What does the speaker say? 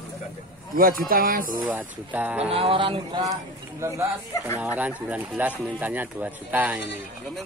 2 juta, Mas. 2 juta. Penawaran udah 19. Penawaran 19, mintanya 2 juta ini.